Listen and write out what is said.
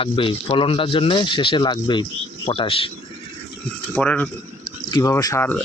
লাগবেই, ফলনটার জন্যে শেষে লাগবেই পটাশ। পরের কীভাবে সার।